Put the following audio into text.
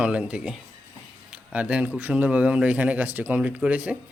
Online থেকে। আর দেখেন খুব সুন্দরভাবে আমরা এখানে কাজটি কমপ্লিট করেছি।